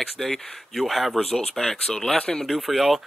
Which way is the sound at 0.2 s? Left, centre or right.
Centre.